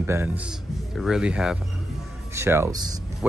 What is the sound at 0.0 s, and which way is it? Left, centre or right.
Speech, centre.